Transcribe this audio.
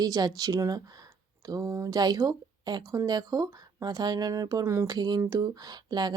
যাচ্ছিল না। তো যাই হোক, এখন দেখো মাথা আঁচড়ানোর পর মুখে কিন্তু লাগা।